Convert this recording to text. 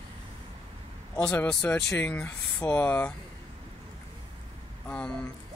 Also, I was searching for